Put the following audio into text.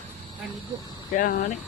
Panigo. Kaya nga ni.